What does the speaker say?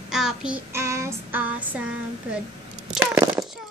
LPS Awesome Production.